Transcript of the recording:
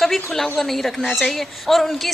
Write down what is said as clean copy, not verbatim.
कभी खुला हुआ नहीं रखना चाहिए और उनकी।